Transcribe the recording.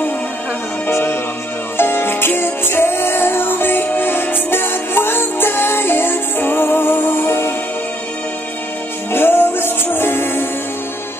عکسای دارم می‌گیرم ازش. You can't tell me it's not worth dying for. You know it's true.